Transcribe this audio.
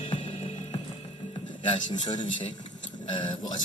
Yani şimdi şöyle bir şey. Bu